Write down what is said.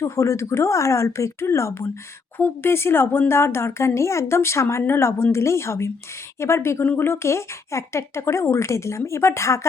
একটু হলুদ গুঁড়ো আর অল্প একটু লবণ। খুব বেশি লবণ দেওয়ার দরকার নেই, একদম সামান্য লবণ দিলেই হবে। এবার বেগুনগুলোকে একটা একটা করে উল্টে দিলাম। এবার ঢাকা।